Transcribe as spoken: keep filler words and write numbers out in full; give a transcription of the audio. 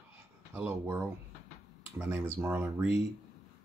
Hello, world. My name is Marlon Reed.